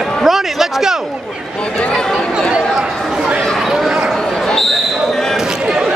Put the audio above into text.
Run it, let's go.